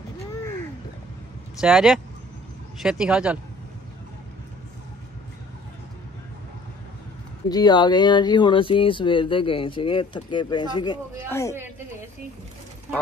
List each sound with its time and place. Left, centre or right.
1.6 s speech: centre
7.4 s speech: centre